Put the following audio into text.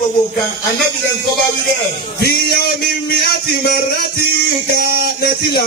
Gbogbo kan anabi lẹ́nu tó bá wí bẹ́ẹ̀. Fi yawmin mi'ati marratin kanat.